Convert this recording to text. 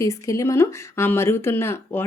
తీసుకెళ్ళి మనం ఆ మరుగుతున్న